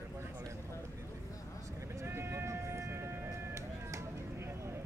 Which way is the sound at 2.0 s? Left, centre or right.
Right.